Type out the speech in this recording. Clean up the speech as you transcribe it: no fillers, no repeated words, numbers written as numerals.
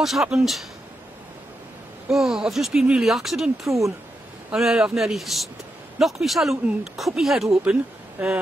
What happened? Oh, I've just been really accident prone. I've nearly knocked myself out and cut my head open.